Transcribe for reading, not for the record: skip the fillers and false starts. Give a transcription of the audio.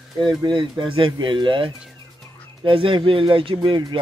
Elə belə dəzək verirlər. Dəzək verirlər ki, bu ev.